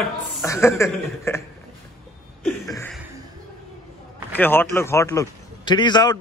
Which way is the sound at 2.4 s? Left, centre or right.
Centre.